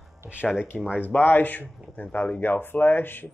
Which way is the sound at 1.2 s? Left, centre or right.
Left.